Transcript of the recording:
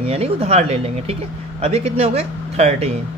यानी उधार ले लेंगे, ठीक है। अभी कितने हो गए, 13।